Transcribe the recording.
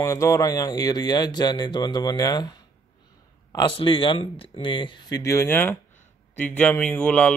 Itu orang yang iri aja nih teman-teman ya. Asli kan nih videonya 3 minggu lalu.